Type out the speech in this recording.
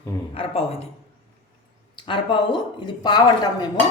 అరపావు ఇది, అరపావు ఇది పావు అంటాం మేము.